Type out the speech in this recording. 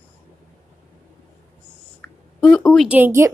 Ooh, we didn't get.